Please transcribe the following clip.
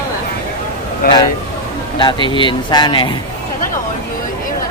Rồi. Đào Thị Hiền sao nè? Chào tất cả mọi người, em là.